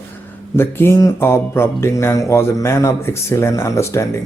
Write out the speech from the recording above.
The king of Brobdingnag was a man of excellent understanding.